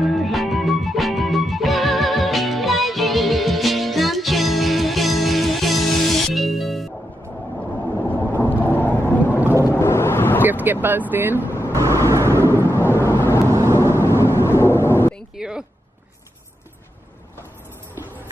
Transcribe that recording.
You have to get buzzed in. Thank you.